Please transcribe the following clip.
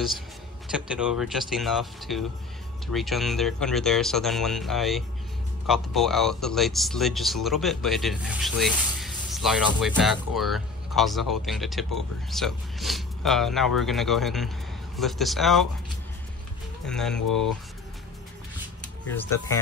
Tipped it over just enough to reach under there, so then when I got the bolt out, the lid slid just a little bit, but it didn't actually slide all the way back or cause the whole thing to tip over. So now we're gonna go ahead and lift this out, and then here's the pan.